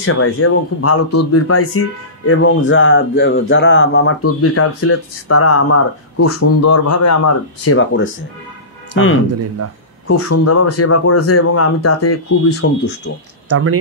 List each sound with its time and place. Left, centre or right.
0.0 s speech: left
13.5 s speech: right